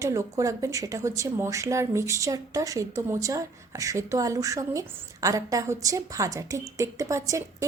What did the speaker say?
লক্ষ্য রাখবেন সেটা হচ্ছে মশলার মিক্সচারটা সেদ্ধ মোচা আর সেদ্ধ আলুর সঙ্গে, আর একটা হচ্ছে ভাজা। ঠিক দেখতে পাচ্ছেন।